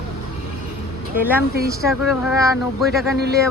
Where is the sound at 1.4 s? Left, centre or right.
Right.